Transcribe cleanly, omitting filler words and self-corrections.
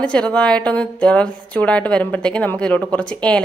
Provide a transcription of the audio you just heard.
ചെറുതായിട്ടൊന്ന് ചൂടായിട്ട് വരുമ്പോഴത്തേക്ക് നമുക്ക് ഇതിലോട്ട് കുറച്ച്.